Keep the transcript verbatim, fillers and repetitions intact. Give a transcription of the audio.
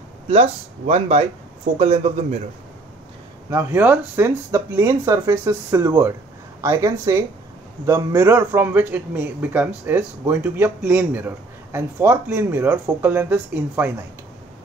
Plus one by focal length of the mirror. Now here, since the plane surface is silvered, I can say the mirror from which it may becomes is going to be a plane mirror, and for plane mirror focal length is infinite.